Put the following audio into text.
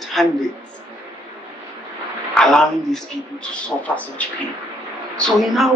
Stand it, allowing these people to suffer such pain. So he now